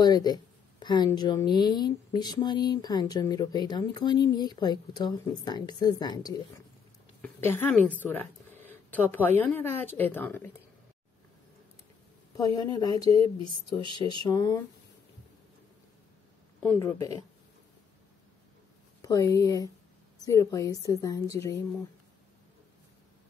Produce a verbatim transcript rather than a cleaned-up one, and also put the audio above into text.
وارد پنجمین میشماریم، پنجمی رو پیدا می‌کنیم، یک پای کوتاه می‌زنیم، سه زنجیره. به همین صورت تا پایان رج ادامه بدیم. پایان رج بیست و ششم اون رو به پایه زیر پایه سه زنجیره مون.